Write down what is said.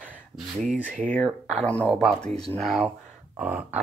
These here, I don't know about these now. I